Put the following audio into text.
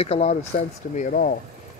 Make a lot of sense to me at all.